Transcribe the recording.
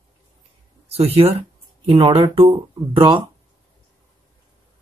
So here, in order to draw